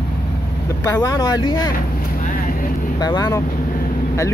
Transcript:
Lepas wang no halus ha. Lepas wang no.